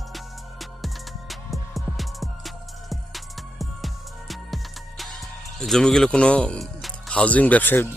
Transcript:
জমিগুলো কোনো হাউজিং ব্যবসায়ী।